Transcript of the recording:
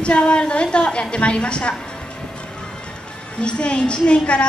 チャーワールドへとやってまいりました。2001年から。